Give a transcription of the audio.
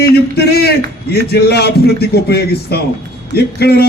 యుక్తిని ఈ జిల్లా అభివృద్ధికి ఉపయోగిస్తాం. ఇక్కడ.